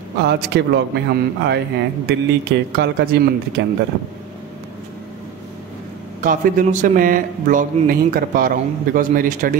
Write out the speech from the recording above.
आज के ब्लॉग में हम आए हैं दिल्ली के कालकाजी मंदिर के अंदर। काफ़ी दिनों से मैं ब्लॉगिंग नहीं कर पा रहा हूँ because मेरी स्टडी।